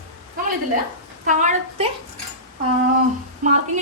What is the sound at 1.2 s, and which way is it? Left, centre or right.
Speech, centre.